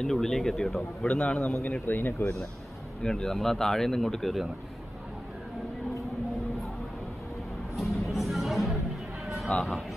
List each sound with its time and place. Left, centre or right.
0.0 s a man's voice: centre
1.6 s speech: left
3.0 s a man's voice: centre
7.7 s music: centre
9.2 s a sound: centre
9.6 s speech: centre